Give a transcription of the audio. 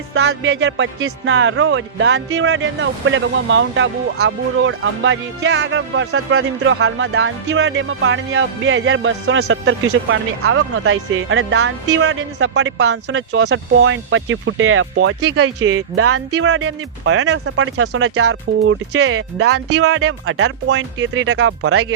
7/2025ના રોજ દાંતીવાડા ડેમના ઉપરલા ભાગમાં માઉન્ટ આબુ, આબુ રોડ, અંબાજી ત્યાં આગળ વરસાદ પડવાથી મિત્રો, હાલમાં દાંતીવાડા ડેમમાં પાણીની આવક 2217 ક્યુસેક પાણીની આવક નોંધાઈ છે અને દાંતીવાડા ડેમની સપાટી 564.25 ફૂટે પહોંચી ગઈ છે. દાંતીવાડા ડેમની ભયાનક સપાટી 604 ફૂટ છે. દાંતીવાડા ડેમ 18.33% ભરાઈ ગયો.